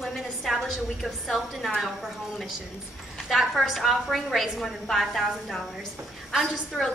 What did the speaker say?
Women establish a week of self-denial for home missions. That first offering raised more than $5,000. I'm just thrilled.